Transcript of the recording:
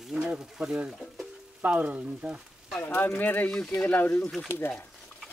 यिनीहरूको परिवार पावर हो नि त। अब मेरो युकेको लाउरे पनि सुधा।